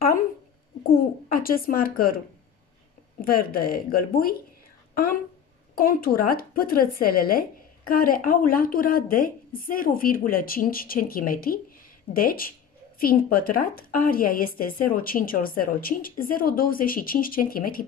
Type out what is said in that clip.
Cu acest marker verde gălbui, am conturat pătrățelele care au latura de 0,5 cm, deci, fiind pătrat, aria este 0,5 ori 0,5, 0,25 cm.